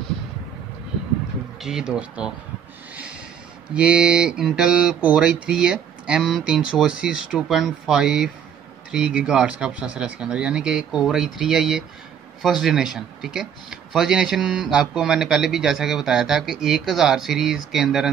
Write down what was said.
जी दोस्तों, ये Intel core i3 है, M380 2.53 gigahertz का प्रोसेसर है इसके अंदर, यानी कि कोर i3 है ये फर्स्ट जनरेशन, ठीक है। फर्स्ट जनरेशन आपको मैंने पहले भी जैसा कि बताया था कि 1000 सीरीज़ के अंदर।